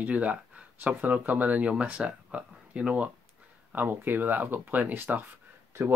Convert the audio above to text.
You do that, something will come in and you'll miss it. But you know what? I'm okay with that. I've got plenty of stuff to watch.